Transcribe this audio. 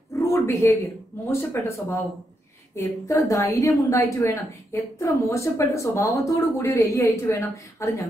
Rude behaviour, മോശപ്പെട്ട സ്വഭാവം. എത്ര ധൈര്യം ഉണ്ടായിട്ട് വേണം, എത്ര മോശപ്പെട്ട സ്വഭാവത്തോടു കൂടി ഒരു എലിയായിട്ട് വേണം അത്.